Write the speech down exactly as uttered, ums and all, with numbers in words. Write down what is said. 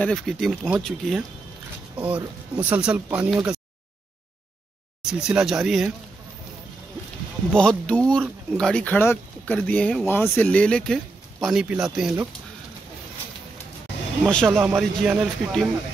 F की team पहुंच चुकी है और मुसलसल पानियों का सिलसिला जारी है। बहुत दूर गाड़ी खड़ा कर दिए हैं, वहाँ से ले लेके पानी पिलाते हैं लोग। माशाअल्लाह हमारी G N F की टीम।